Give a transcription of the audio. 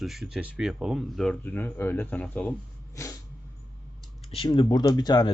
Şu tespih yapalım. Dördünü öyle tanıtalım. Şimdi burada bir tane.